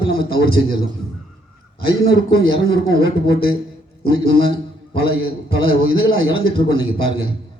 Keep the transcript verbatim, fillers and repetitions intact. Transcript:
நம்ம தவறு செஞ்சிருந்தோம். ஐநூறுக்கும் இரநூறுக்கும் ஓட்டு போட்டு இன்னைக்கு நம்ம பல பல இதுகளாக இழந்துட்டு இருக்கோம். நீங்கள் பாருங்கள்.